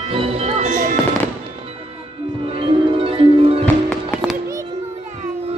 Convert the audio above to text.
Not amazing. It's a beautiful day.